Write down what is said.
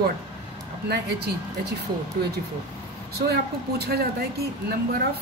What अपना He4 2He4। सो आपको पूछा जाता है कि नंबर ऑफ